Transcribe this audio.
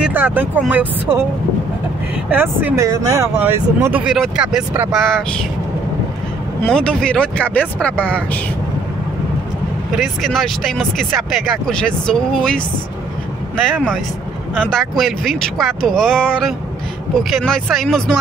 Cidadã como eu sou. É assim mesmo, né, mas o mundo virou de cabeça para baixo. O mundo virou de cabeça para baixo. Por isso que nós temos que se apegar com Jesus, né, mas andar com Ele 24 horas, porque nós saímos numa